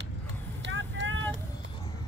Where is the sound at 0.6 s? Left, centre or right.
Right.